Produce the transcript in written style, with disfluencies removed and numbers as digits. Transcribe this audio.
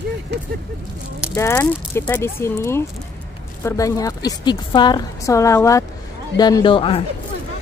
Dan kita di sini perbanyak istighfar, sholawat, dan doa.